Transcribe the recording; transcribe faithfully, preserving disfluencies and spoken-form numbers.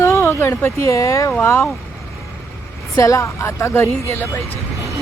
हो, गणपती आहे. वाव. चला, आता घरी गेलं पाहिजे.